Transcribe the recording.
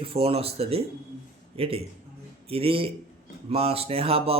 Phone వస్తుంది. ఏంటి ఇది మా స్నేహభావ.